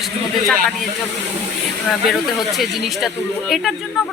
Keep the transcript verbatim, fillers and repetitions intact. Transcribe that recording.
মধ্যে ছাতা নিয়ে চল বেরোতে হচ্ছে, জিনিসটা তুলবো, এটার জন্য।